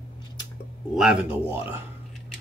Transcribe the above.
Lavender water.